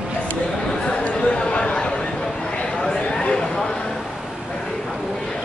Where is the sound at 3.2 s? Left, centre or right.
Centre.